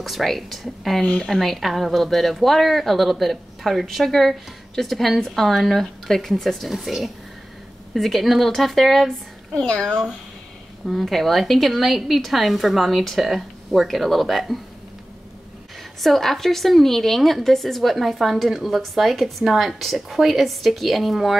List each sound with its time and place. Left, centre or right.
0.0 s a woman's voice: centre
9.6 s a child's voice: left
10.9 s a woman's voice: centre
16.0 s a woman's voice: centre